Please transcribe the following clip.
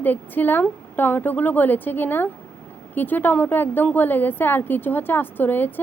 দেখছিলাম টমেটোগুলো গলেছে কিনা। কিছু টমেটো একদম গলে গেছে আর কিছু হচ্ছে আস্ত রয়েছে।